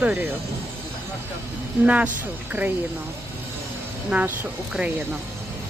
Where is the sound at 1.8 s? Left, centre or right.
Centre.